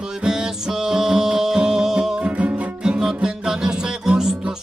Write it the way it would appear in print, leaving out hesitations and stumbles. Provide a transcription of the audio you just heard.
Y beso, y no tendrán ese gusto.